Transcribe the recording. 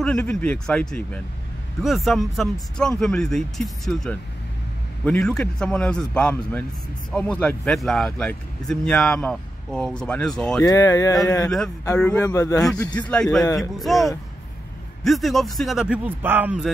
Wouldn't even be exciting, man. Because some strong families, they teach children. When you look at someone else's bums, man, it's almost like bad luck, like it's mnyama or uzoba nezothe. Yeah. I remember that. You'll be disliked by people. So this thing of seeing other people's bums.